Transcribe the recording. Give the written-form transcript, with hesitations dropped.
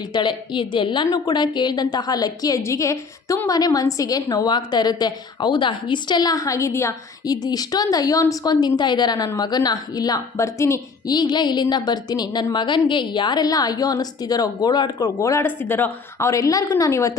ಹೇಳ್ತಾಳೆ. ಇದೆಲ್ಲನೂ ಕೂಡ ಕೇಳಿದಂತಹ ಲಕ್ಕಿ ಅಜ್ಜಿಗೆ ತುಂಬಾ ಮನಸ್ಸಿಗೆ ನೋವಾಗ್ತಾ ಇರುತ್ತೆ. ಹೌದಾ, ಇಷ್ಟೆಲ್ಲ ಆಗಿದೆಯಾ, ಇದು ಇಷ್ಟೊಂದು ಅಯ್ಯೋ ಅನ್ಸ್ಕೊಂಡು ತಿಂತಾ ಇದ್ದಾರಾ ನನ್ನ ಮಗನ? ಇಲ್ಲ, ಬರ್ತೀನಿ, ಈಗಲೇ ಇಲ್ಲಿಂದ ಬರ್ತೀನಿ. ನನ್ನ ಮಗನಿಗೆ ಯಾರೆಲ್ಲ ಅಯ್ಯೋ ಅನ್ನಿಸ್ತಿದ್ದಾರೋ, ಗೋಳಾಡಿಸ್ತಿದ್ದಾರೋ ಅವರೆಲ್ಲರಿಗೂ ನಾನು ಇವತ್ತು.